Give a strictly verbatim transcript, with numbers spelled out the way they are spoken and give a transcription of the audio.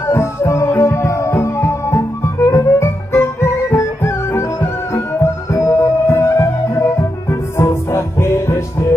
Sus la Heleș.